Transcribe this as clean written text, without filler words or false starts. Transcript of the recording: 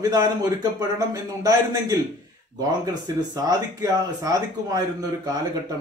സംവിധാനം ഒരുക്കപ്പെടണം എന്നുണ്ടായിരുന്നെങ്കിൽ കോൺഗ്രസിന് സാധിക്കുമായിരുന്ന ഒരു കാലഘട്ടം.